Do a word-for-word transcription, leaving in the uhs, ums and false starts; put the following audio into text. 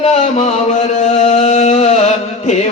नामावर. ठेव.